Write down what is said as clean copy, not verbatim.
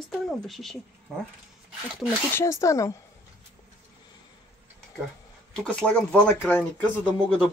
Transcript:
Станал, бе, шиши. А? Автоматичен е станал. Така. Тук слагам два накрайника, за да мога да